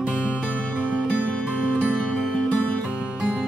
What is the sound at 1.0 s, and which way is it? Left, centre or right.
Music, left.